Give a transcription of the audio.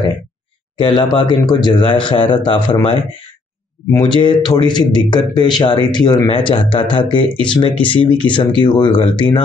कि अल्लाह पाक इनको जज़ाए खैर अता फ़रमाए। मुझे थोड़ी सी दिक्कत पेश आ रही थी और मैं चाहता था कि इसमें किसी भी किस्म की कोई गलती ना।